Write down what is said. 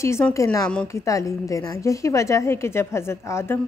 चीज़ों के नामों की तालीम देना। यही वजह है कि जब हज़रत आदम।